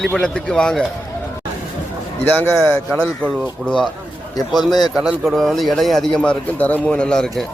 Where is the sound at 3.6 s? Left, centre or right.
Centre.